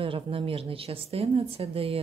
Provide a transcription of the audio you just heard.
Равномірні частини, це дає.